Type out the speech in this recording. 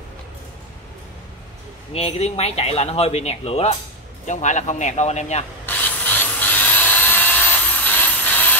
Nghe cái tiếng máy chạy là nó hơi bị nẹt lửa đó, chứ không phải là không nẹt đâu anh em nha.